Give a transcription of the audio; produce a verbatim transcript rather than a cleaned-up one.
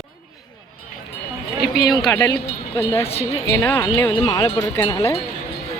திருப்பியும் கடலுக்கு வந்தாச்சு. ஏன்னா அண்ணன் வந்து மாலை போட்டிருக்கனால.